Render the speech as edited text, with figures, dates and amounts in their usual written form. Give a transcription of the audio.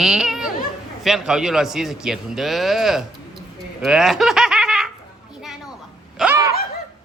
แฟนเขาอยู่รอศรีสะเกษพุ่นเด้อ เออ พี่นาโน่บ่